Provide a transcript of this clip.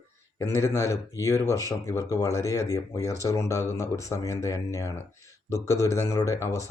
എന്നിരുന്നാലും ഈ ഒരു വർഷം ഇവർക്ക് വളരെയധികം ഉയർച്ചകളുണ്ടാകുന്ന ഒരു സമയം തന്നെയാണ്. ദുഃഖ ദുരിതങ്ങളുടെ അവസാനം.